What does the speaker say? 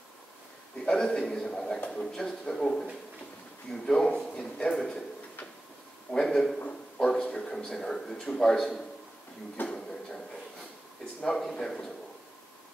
The other thing is, and I'd like to go just to the opening, you don't inevitably, when the orchestra comes in, or the two bars you give them their tempo, it's not inevitable.